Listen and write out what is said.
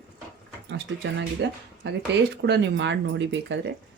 ಅಷ್ಟು ಚೆನ್ನಾಗಿದೆ. ಹಾಗೆ ಟೇಸ್ಟ್ ಕೂಡ ನೀವು ಮಾಡಿ ನೋಡಿ ಬೇಕಾದರೆ.